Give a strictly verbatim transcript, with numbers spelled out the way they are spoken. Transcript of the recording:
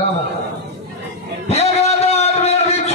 ये गया था आठ मिनट।